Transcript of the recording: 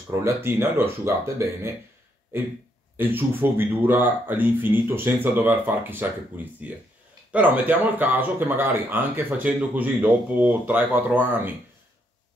Scrollatina, lo asciugate bene e il ciuffo vi dura all'infinito senza dover fare chissà che pulizie. Però mettiamo il caso che magari anche facendo così dopo 3-4 anni.